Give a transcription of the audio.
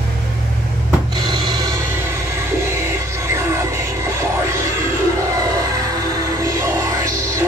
It's coming for you. Your